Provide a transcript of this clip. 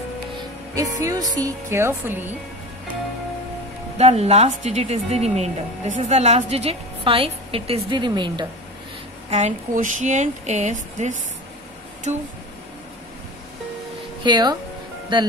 If you see carefully, the last digit is the remainder. This is the last digit, 5, it is the remainder. And quotient is this 2. Here, the